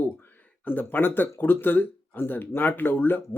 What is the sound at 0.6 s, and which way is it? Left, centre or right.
Speech, left.